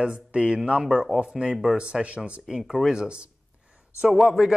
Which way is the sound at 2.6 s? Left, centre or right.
Centre.